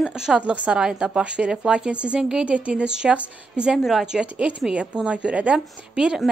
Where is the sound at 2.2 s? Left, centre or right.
Centre.